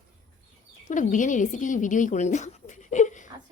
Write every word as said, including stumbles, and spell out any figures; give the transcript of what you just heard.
তুমি একটা বিরিয়ানি রেসিপি ভিডিওই করে নিতে।